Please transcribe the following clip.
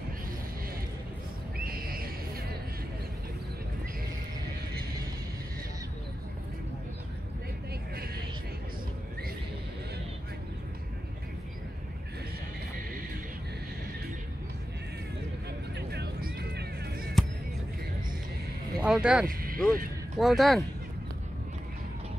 Well done. Good. Well done.